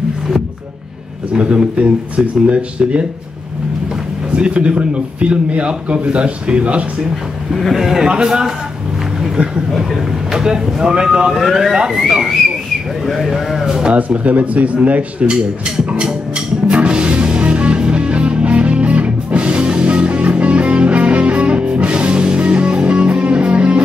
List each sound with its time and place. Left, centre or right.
1.3 s speech: right
4.3 s a man's voice: right
7.7 s speech: centre
10.3 s speech: centre
11.3 s sheep: centre
12.1 s speech: centre
13.0 s sheep: centre
13.9 s a man's voice: right
15.8 s music: right